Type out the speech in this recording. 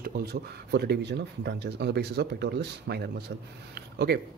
Also for the division of branches on the basis of pectoralis minor muscle. Okay.